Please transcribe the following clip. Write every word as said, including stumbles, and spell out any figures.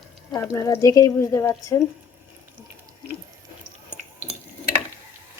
আপনারা দেখেই বুঝতে পারছেন।